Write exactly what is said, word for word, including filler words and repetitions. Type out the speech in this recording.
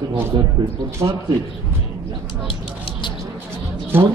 Neunzehnhundertfünfundzwanzig.